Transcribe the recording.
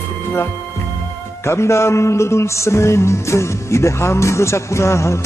Frac, caminando dulcemente y dejándose acunar.